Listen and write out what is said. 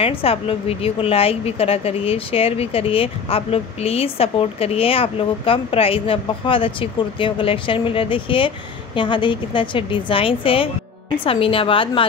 Friends, आप लोग video को लाइक भी करा करिए, शेयर भी करिए, आप लोग प्लीज़ सपोर्ट करिए। आप लोगों को कम प्राइस में बहुत अच्छी कुर्तियों कलेक्शन मिल रहा है। देखिए यहाँ देखिए कितना अच्छा डिज़ाइन है। अमीनाबाद।